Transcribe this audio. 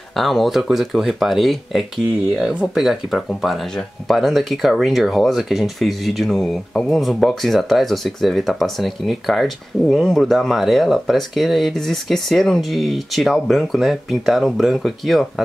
Ah, uma outra coisa que eu reparei é que eu vou pegar aqui pra comparar já. Comparando aqui com a Ranger Rosa, que a gente fez vídeo no alguns unboxings atrás, se você quiser ver, tá passando aqui no iCard. O ombro da amarela, parece que eles esqueceram de tirar o branco, né? Pintaram o branco aqui, ó.